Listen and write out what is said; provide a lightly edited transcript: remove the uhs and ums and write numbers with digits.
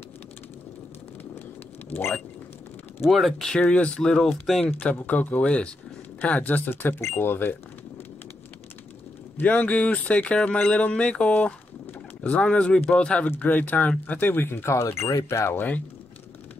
What? What a curious little thing Tapu Koko is. Ha, just a typical of it. Yungoos, take care of my little Mickle. As long as we both have a great time, I think we can call it a great battle, eh?